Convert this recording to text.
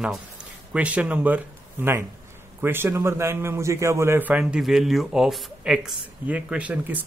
Now question number 9। Question number 9 में मुझे क्या बोला है, find the value of x। ये क्वेश्चन किस